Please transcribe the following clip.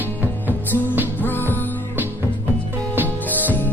Too proud.